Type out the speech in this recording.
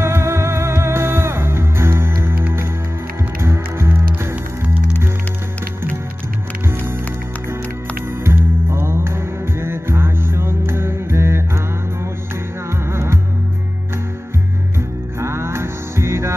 언제 가셨는데 안 오시나. 가시다.